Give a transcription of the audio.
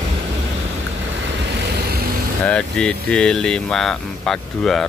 HDD 542.